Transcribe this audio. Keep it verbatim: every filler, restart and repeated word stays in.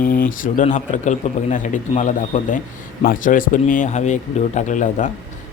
शिरढोण हा प्रकल्प बघण्यासाठी तुम्हाला दाखवत आहे. मागच्या वेळेस पण मी हा एक व्हिडिओ टाकलेला होता.